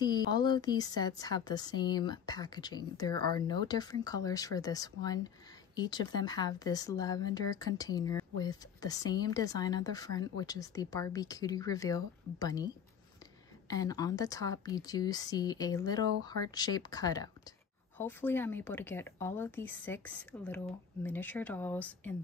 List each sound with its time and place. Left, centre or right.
0.0 s a woman's voice: centre